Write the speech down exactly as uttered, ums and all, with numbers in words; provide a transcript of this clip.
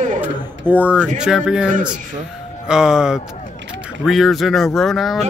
Tour champions, uh, three years in a row now.